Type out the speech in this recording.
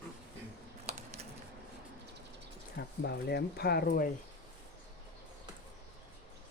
ครับบ่าวแหลมพารวย